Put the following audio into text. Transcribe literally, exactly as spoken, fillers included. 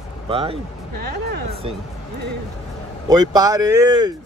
Vai. Pera. Assim. Oi, Paris!